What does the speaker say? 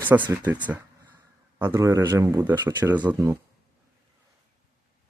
Все світиться. А другий режим буде, що через одну.